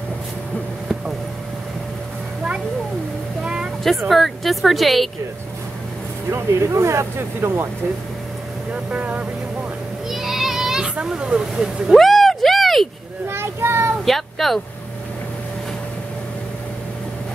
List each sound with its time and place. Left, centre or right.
3.4 s a sound: centre
4.1 s a woman's voice: centre
6.3 s speech: right
8.9 s speech: right
10.0 s child singing: centre
11.0 s speech: centre
13.3 s child singing: right
14.0 s speech: centre